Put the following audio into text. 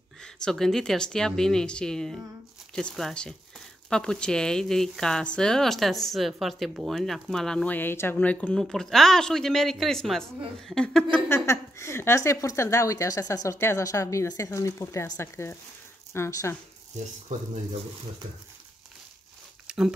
S-o gândit, el știa bine și ce-ți place. Papucei de casă, ăștia sunt foarte buni. Acum la noi aici, noi cum nu purt. A, și uite, Merry Christmas! Asta e purtăm, da, uite, așa se asortează așa bine. Stai să nu-i pun pe asta, că... Așa. Ia să scoatem noi de asta. Îmi